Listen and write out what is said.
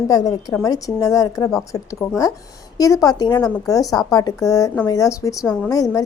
பேக்கில் வைக்கிற மாதிரி சின்னதாக இருக்கிற பாக்ஸ் எடுத்துக்கோங்க. இது பார்த்திங்கன்னா நமக்கு சாப்பாட்டுக்கு நம்ம ஏதாவது ஸ்வீட்ஸ் வாங்கணும்னா இது மாதிரி.